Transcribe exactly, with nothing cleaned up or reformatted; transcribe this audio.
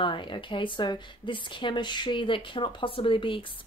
Okay, so this chemistry that cannot possibly be explained.